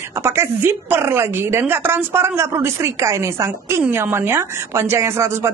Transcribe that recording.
Pakai zipper lagi dan nggak transparan, nggak perlu disetrika ini. Saking nyamannya, panjangnya 140.